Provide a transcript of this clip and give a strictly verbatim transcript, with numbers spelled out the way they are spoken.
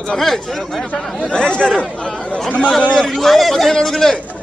మహేష్ గారు. ఇల్లు పదిహేను అడుగులే.